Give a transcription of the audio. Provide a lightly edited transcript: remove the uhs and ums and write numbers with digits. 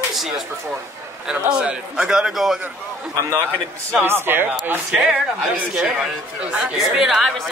See us perform, and I'm excited. I gotta go, I gotta go. I'm not gonna be scared. Are you scared? I'm scared. I'm scared. Spirit of Iverson.